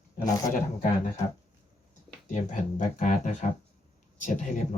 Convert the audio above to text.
แล้วเราก็จะทำการนะครับ เตรียมแผ่น black card นะครับ เช็ดให้เรียบร้อย